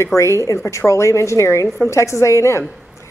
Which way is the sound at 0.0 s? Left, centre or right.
Left.